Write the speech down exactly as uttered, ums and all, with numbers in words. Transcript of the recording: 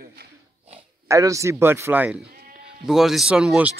I don't see bird flying because the sun was.